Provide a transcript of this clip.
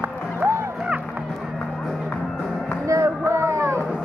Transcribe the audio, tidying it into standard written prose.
No way.